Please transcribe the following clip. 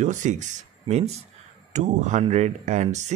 Means 206.